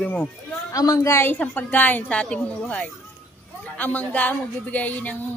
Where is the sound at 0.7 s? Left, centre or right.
Left.